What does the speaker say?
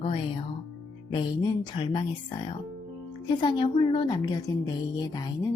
거예요. 레이는 절망했어요. 세상에 홀로 남겨진 레이의 나이는